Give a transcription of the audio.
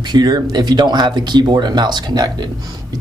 Computer if you don't have the keyboard and mouse connected.